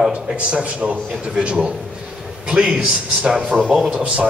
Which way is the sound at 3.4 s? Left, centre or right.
Right.